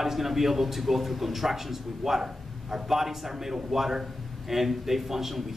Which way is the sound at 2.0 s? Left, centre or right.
Centre.